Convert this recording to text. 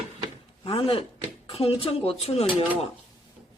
마늘, 홍청고추는요.